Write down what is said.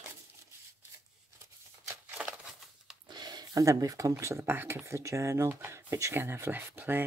And then we've come to the back of the journal, which again I've left plain.